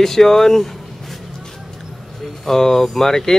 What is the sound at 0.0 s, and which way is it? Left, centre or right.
Speech, centre.